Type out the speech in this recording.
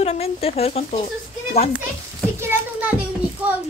Seguramente, a ver cuánto. Suscríbanse si quieren una de unicornio.